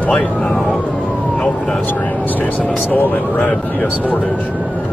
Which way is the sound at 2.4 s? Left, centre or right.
Left.